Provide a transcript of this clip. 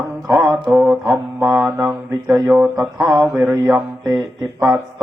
Saṅkhāto dhammānaṃ vicayo tathā viriyampīti